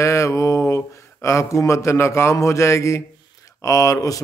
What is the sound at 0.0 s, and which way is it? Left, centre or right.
A man's voice, left.